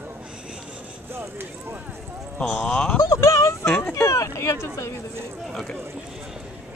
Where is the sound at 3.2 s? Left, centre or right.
Left.